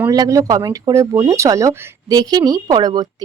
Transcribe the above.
লাগলো কমেন্ট করে বলো। চলো দেখে নিই পরবর্তী।